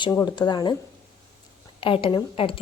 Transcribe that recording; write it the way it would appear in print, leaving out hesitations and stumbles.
കൊടുത്തതാണ് ഏട്ടനും ഏട്ടത്തി.